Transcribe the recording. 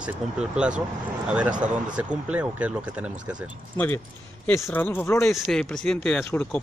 Se cumple el plazo, a ver hasta dónde se cumple o qué es lo que tenemos que hacer. Muy bien. Es Radulfo Flores, presidente de Asurco.